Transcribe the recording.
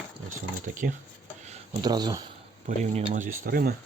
Ось вони такі. Одразу порівнюємо зі старими.